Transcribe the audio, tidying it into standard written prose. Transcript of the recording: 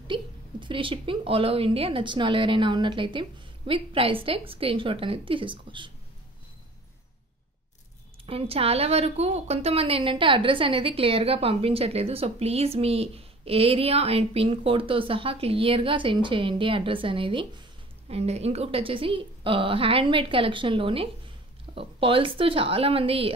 With free shipping all over India. నచ్చిన వాళ్ళు ఎవరైనా ఉన్నట్లయితే with price tag screen shot అనేది తీసేసుకోవచ్చు. అండ్ చాలా వరకు కొంతమంది ఏంటంటే అడ్రస్ అనేది క్లియర్గా పంపించట్లేదు. So please me area and pin కోడ్తో సహా క్లియర్గా సెండ్ చేయండి అడ్రస్ అనేది. అండ్ ఇంకొకటి వచ్చేసి హ్యాండ్మేడ్ కలెక్షన్లోనే పర్ల్స్తో చాలామంది.